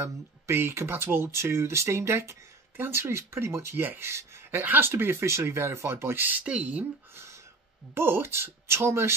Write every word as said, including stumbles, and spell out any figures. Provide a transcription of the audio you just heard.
Be compatible to the Steam Deck? The answer is pretty much yes. It has to be officially verified by Steam, but Thomas